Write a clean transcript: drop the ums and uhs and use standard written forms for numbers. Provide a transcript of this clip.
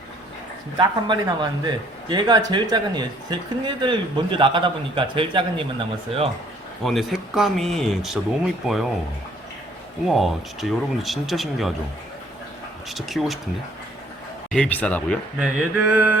지금 딱 한 마리 남았는데 얘가 제일 작은 얘, 제일 큰 애들 먼저 나가다 보니까 제일 작은 얘만 남았어요. 근데 색감이 진짜 너무 이뻐요. 우와, 진짜 여러분들 진짜 신기하죠? 진짜 키우고 싶은데? 제일 비싸다고요? 네, 얘들.